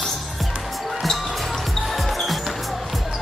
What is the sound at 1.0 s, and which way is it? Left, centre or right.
Music, centre.